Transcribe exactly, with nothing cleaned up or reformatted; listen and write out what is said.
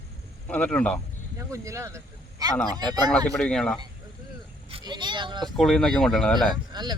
വന്നിട്ടുണ്ടോ? ഞാൻ കുഞ്ഞിലേ വന്നിട്ടുണ്ട്. ആണോ? എത്രാം ക്ലാസ്സിൽ പഠിപ്പിക്കാണോ? സ്കൂളിൽ നിന്നൊക്കെ കൊണ്ടുവരണത് അല്ലേ? അല്ല.